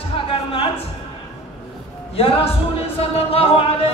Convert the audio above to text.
ሀገር ናት። የረሱልን ሰለላሁ ዐለይሂ።